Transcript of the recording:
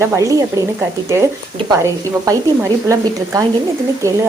வள்ளி அப்படின்னு காட்டிட்டு, இங்க பாரு இவ பைத்தியம் மாதிரி புலம்பிட்டு இருக்கான், என்னதுன்னு கேளு.